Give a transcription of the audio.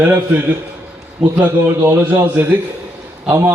Şeref duyduk. Mutlaka orada olacağız dedik. Ama